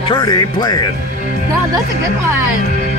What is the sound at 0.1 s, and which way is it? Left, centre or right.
Speech, centre.